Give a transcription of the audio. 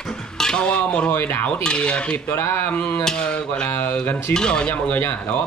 Sau một hồi đảo thì thịt nó đã gọi là gần chín rồi nha mọi người nha. Đó.